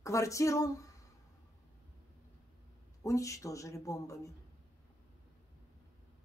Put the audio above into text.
Квартиру уничтожили бомбами.